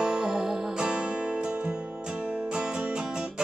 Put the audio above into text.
(no speech)